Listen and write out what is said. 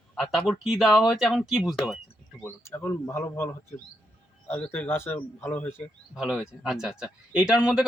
আর তারপর কি দেওয়া হয়েছে, এখন কি বুঝতে পারছেন একটু বলুন। এখন ভালো ফল হচ্ছে, আগে থেকে গাছ ভালো হয়েছে। ভালো হয়েছে। আচ্ছা আচ্ছা, এটার মধ্যে।